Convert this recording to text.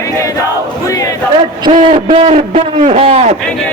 চোরদের দুই হাত।